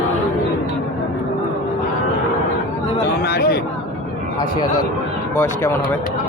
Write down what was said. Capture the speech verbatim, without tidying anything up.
দাম আশি। আশি হাজার। বয়স কেমন হবে?